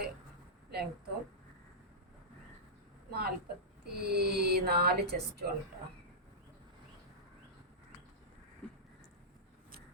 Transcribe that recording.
ലെങ്ത്തും 44 ചെസ്റ്റുമാണ് കേട്ടോ.